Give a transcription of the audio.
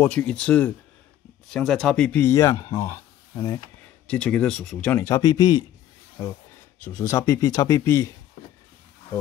过去一次，像在擦屁屁一样哦。按呢，这出叫做叔叔教你擦屁屁，好，叔叔擦屁屁，擦屁屁。好。